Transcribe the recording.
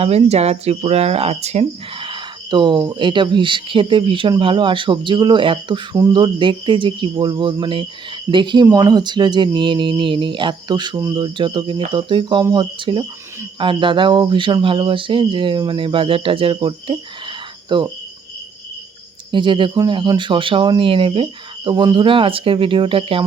জানাবেন যারা ত্রিপুরার আছেন। তো এটা খেতে ভীষণ ভালো। আর সবজিগুলো এত সুন্দর দেখতে যে কি বলবো, মানে দেখেই মনে হচ্ছিল যে নিয়ে নিই নিয়ে নিই, এত সুন্দর, যত কিনি ততই কম হচ্ছিল। আর দাদাও ভীষণ ভালোবাসে যে মানে বাজার টাজার করতে। তো এই যে দেখুন এখন শশাও নিয়ে নেবে। তো বন্ধুরা, আজকের ভিডিওটা কেমন?